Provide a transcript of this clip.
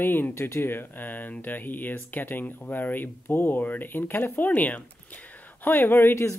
To do, and he is getting very bored in California. However, it is